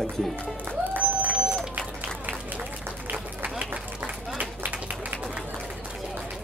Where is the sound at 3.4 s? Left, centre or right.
Right.